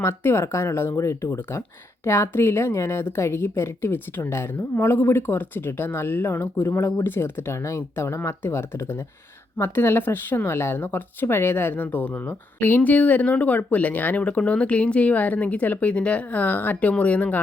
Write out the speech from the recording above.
മത്തി വറക്കാനുള്ളതും കൂടെ ഇട്ട് കൊടുക്കാം. രാത്രിയിൽ ഞാനത് കഴുകി പുരട്ടി വെച്ചിട്ടുണ്ടായിരുന്നു. മുളക് പൊടി കുറച്ചിട്ടിട്ട് നല്ലോണം കുരുമുളക് പൊടി ചേർത്തിട്ടാണ് ഇത്തവണ മത്തി വറുത്തെടുക്കുന്നത്. മത്തി നല്ല ഫ്രഷ് ഒന്നും അല്ലായിരുന്നു, കുറച്ച് പഴയതായിരുന്നു തോന്നുന്നു. ക്ലീൻ ചെയ്ത് തരുന്നതുകൊണ്ട് കുഴപ്പമില്ല. ഞാനിവിടെ കൊണ്ടുവന്ന് ക്ലീൻ ചെയ്യുമായിരുന്നെങ്കിൽ ചിലപ്പോൾ ഇതിന്റെ അറ്റവും മുറിയൊന്നും.